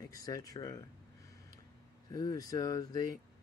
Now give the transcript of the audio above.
Etc. Ooh, so they.